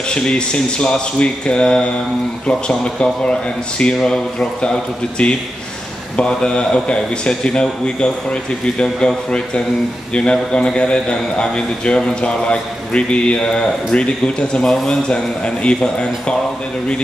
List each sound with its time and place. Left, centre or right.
0.1 s a man's voice: centre